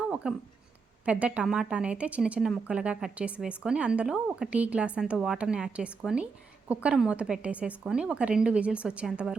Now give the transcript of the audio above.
ఒక పెద్ద టమాటానైతే చిన్న చిన్న ముక్కలుగా కట్ చేసి వేసుకొని అందులో ఒక టీ గ్లాస్ అంత వాటర్ని యాడ్ చేసుకొని కుక్కర్ మూత పెట్టేసేసుకొని ఒక 2 విజిల్స్ వచ్చేంత వరకు.